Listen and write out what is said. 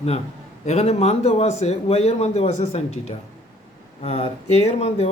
না, এখানে মান দেওয়া আছে, ওয়াই এর মান দেওয়া আছে সাইন থিটা, আর এ এর মান দেওয়া।